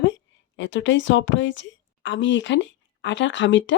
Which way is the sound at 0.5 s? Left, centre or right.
Left.